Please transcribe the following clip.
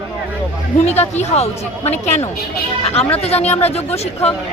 ভূমিকা কি হওয়া উচিত? মানে কেন? আমরা তো জানি আমরা যোগ্য শিক্ষক।